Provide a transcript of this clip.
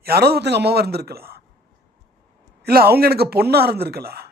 யாராவது ஒருத்தங்க அம்மாவாக இருந்திருக்கலாம், இல்லை அவங்க எனக்கு பொண்ணாக இருந்திருக்கலாம்.